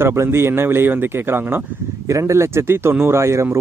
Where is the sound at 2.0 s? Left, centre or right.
Right.